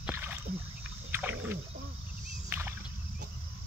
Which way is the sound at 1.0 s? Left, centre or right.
Centre.